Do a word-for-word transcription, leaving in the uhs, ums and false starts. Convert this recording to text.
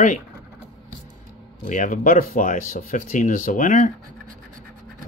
All right. We have a butterfly, so fifteen is the winner.